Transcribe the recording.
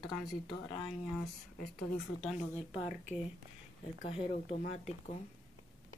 Tránsito, arañas, está disfrutando del parque, el cajero automático.